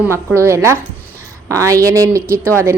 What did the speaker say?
ಮಕ್ಕಳು ಎಲ್ಲ ಏನೇನು ಮಿಕ್ಕಿತ್ತು ಅದನ್ನು.